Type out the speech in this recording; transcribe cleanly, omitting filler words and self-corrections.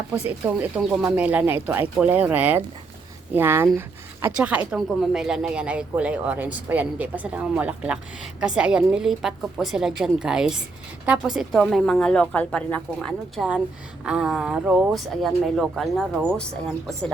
Tapos itong gumamela na ito ay kulay red. Yan. At saka itong gumamela na yan ay kulay orange pa yan. Hindi pa sila mamulaklak. Kasi ayan, nilipat ko po sila dyan, guys. Tapos ito, may mga local pa rin akong ano dyan. Rose. Ayan, may local na rose. Ayan po sila.